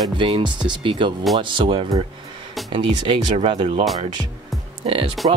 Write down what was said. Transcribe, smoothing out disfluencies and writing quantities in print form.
Red veins to speak of whatsoever, and these eggs are rather large. It's probably